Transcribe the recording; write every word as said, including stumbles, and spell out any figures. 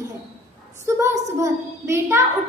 है। सुबह सुबह बेटा उठ।